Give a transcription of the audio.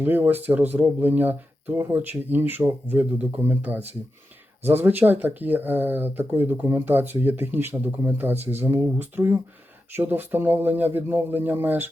Можливості розроблення того чи іншого виду документації. Зазвичай такою документацією є технічна документація землеустрою щодо встановлення відновлення меж.